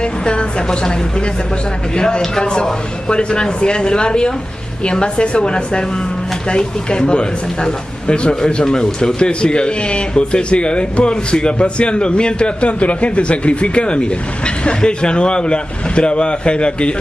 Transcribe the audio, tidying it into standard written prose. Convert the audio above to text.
Si apoyan a Cristina, si apoyan a gestión de Descalzo, cuáles son las necesidades del barrio y en base a eso, bueno, hacer una estadística y poder presentarlo. Eso me gusta. Usted siga de sport, siga paseando. Mientras tanto, la gente sacrificada, miren, ella no habla, trabaja, es la que.